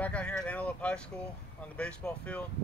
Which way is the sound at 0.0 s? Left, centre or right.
Centre.